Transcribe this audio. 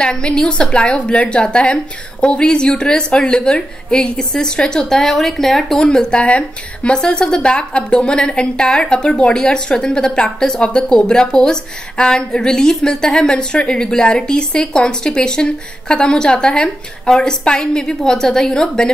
Gland में new supply of blood जाता है, ओवरीज, यूटरस और लिवर इससे स्ट्रेच होता है और एक नया टोन मिलता है। Muscles of the back, abdomen and entire upper body are strengthened by the practice of the cobra pose and relief मिलता है मेंस्ट्रुअल इरेगुलरिटीज से, कॉन्स्टिपेशन खत्म हो जाता है और स्पाइन में भी बहुत ज्यादा।